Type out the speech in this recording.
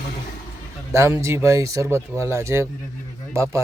દામજીભાઈ શરબતવાલા છે બાપા.